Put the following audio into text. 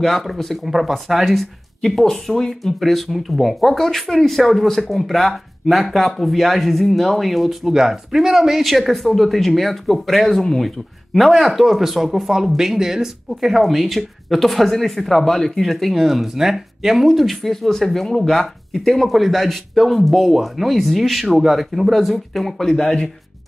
Lugar para você comprar passagens que possui um preço muito bom. Qual que é o diferencial de você comprar na Kappo Viagens e não em outros lugares? Primeiramente, é a questão do atendimento, que eu prezo muito. Não é à toa, pessoal, que eu falo bem deles, porque realmente eu estou fazendo esse trabalho aqui já tem anos, né? E é muito difícil você ver um lugar que tem uma qualidade tão boa. Não existe lugar aqui no Brasil que tem uma qualidade